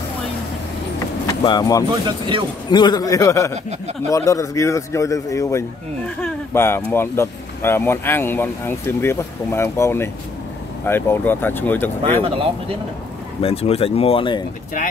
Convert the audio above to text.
បាទ មាន់ ទឹកស្អ៊ីវ ងួយទឹកស្អ៊ីវ មាន់ដុតស្អ៊ីវ ទឹកស្ញួយទឹកស្អ៊ីវវិញ។ បាទ មាន់ដុត មាន់អាំង មាន់អាំងសៀមរាបពុកម៉ែបងប្អូននេះហើយ បងរត់ថាឈ្ងុយទឹកស្អ៊ីវ មកត្រឡប់ទៅទៀត មិនមែនឈ្ងុយសាច់មាន់ទេ។ កញ្ច្រែ។